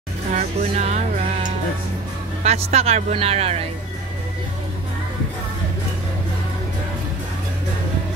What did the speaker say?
Carbonara. Pasta carbonara, right?